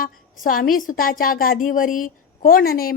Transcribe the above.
स्वामी सुताच्या गादीवरी कोण ने.